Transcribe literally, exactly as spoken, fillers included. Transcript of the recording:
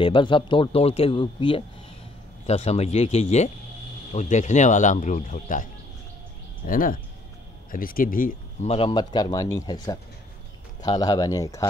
Labour सब तोड़ तोड़ के वो किए, तो समझिए कि ये वो देखने वाला अमरूद होता है, है ना। अब इसकी भी मरम्मत करवानी है सब, थाला बने खा।